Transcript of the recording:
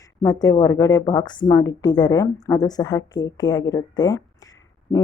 ಮತ್ತು ಹೊರಗಡೆ ಬಾಕ್ಸ್ ಮಾಡಿಟ್ಟಿದ್ದಾರೆ, ಅದು ಸಹ ಕೇಕೆ ಆಗಿರುತ್ತೆ.